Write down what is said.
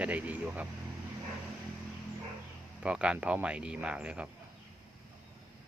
จะได้ดีอยู่ครับ เพราะการเผาไหม้ดีมากเลยครับ